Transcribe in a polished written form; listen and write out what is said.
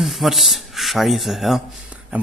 Was Scheiße, ja.